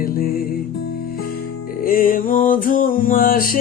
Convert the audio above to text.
এ মধুমাসে।